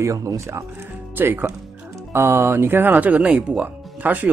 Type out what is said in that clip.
一样东西啊，这一块，你可以看到这个内部啊，它是有。